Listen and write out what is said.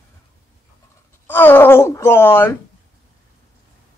Oh, God.